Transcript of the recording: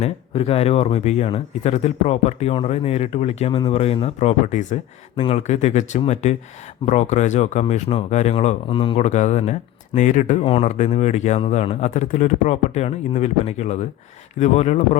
ഒരു കാര്യം ഓർമ്മിപ്പിക്കുകയാണ്, ഇത്തരത്തിൽ പ്രോപ്പർട്ടി ഓണറെ നേരിട്ട് വിളിക്കാമെന്ന് പറയുന്ന പ്രോപ്പർട്ടീസ് നിങ്ങൾക്ക് തികച്ചും മറ്റ് ബ്രോക്കറേജോ കമ്മീഷനോ കാര്യങ്ങളോ ഒന്നും കൊടുക്കാതെ തന്നെ നേരിട്ട് ഓണറുടെ നിന്ന് മേടിക്കാവുന്നതാണ്. അത്തരത്തിലൊരു പ്രോപ്പർട്ടിയാണ് ഇന്ന് വിൽപ്പനയ്ക്കുള്ളത്. ഇതുപോലെയുള്ള.